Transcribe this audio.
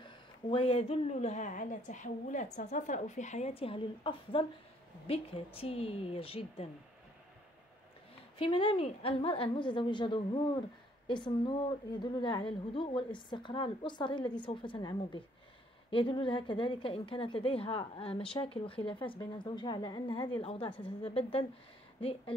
ويدل لها على تحولات ستطرأ في حياتها للأفضل بكثير جدا. في منام المرأة المتزوجة ظهور اسم نور يدل لها على الهدوء والاستقرار الأسري الذي سوف تنعم به. يدل لها كذلك إن كانت لديها مشاكل وخلافات بين زوجها على أن هذه الأوضاع ستتبدل.